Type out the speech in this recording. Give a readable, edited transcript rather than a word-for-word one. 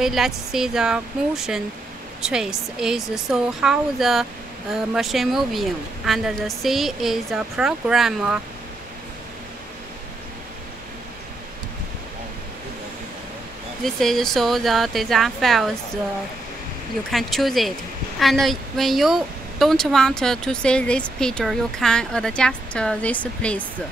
Let's see the motion trace is so how the machine moving, and the C is the programmer. This is so the design files, you can choose it. And when you don't want to see this picture, you can adjust this place.